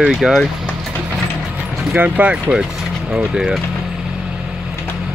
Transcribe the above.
Here we go. You're going backwards. Oh dear.